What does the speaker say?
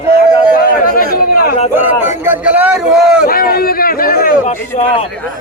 500।